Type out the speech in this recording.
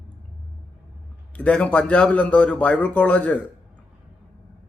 ഇദ്ദേഹം പഞ്ചാബിൽ എന്തോ ഒരു ബൈബിൾ കോളേജ്.